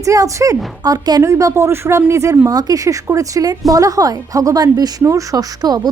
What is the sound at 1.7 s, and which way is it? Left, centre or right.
A woman's voice, right.